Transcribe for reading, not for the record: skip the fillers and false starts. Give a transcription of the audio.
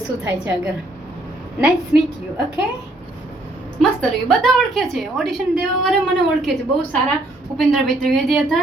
શું થાય છે આગળ. Nice meet you, okay. મસ્ત રહ્યું. બધા ઓળખે છે, ઓડિશન દેવા વાળા મને ઓળખે છે. બહુ સારા ઉપેન્દ્રભાઈ ત્રિવેદી હતા.